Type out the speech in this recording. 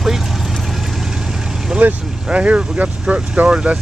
But listen, right here we got the truck started. That's